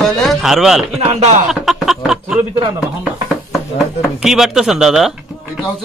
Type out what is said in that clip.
Herbal. কি বাটতেছেন দাদা? এটা হচ্ছে।